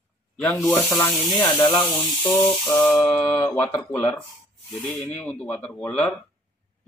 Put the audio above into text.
Yang dua selang ini adalah untuk water cooler. Jadi ini untuk water cooler.